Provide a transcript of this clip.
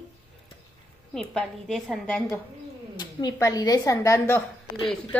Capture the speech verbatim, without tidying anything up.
Mi palidez andando. Mi palidez andando. Mi bebecita.